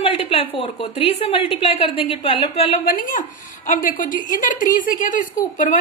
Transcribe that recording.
Multiply, 4 को 3 से multiply कर देंगे, 12 12 बन गया। अब देखो जी इधर 3 से किया तो इसको ऊपर वाले।